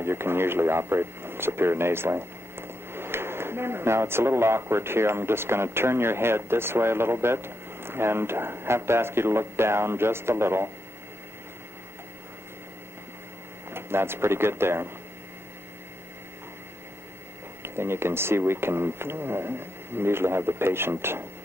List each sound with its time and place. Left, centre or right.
0.0 s speech: right
13.7 s speech: right
17.6 s speech: right